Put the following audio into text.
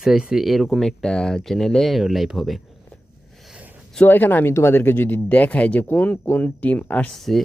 এরকম একটা চ্যানেলে লাইভ হবে। সো এখানে আমি তোমাদেরকে যদি দেখাই যে কোন কোন টিম আসছে।